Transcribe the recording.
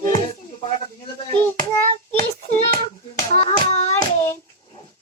Krishna Krishna Hare.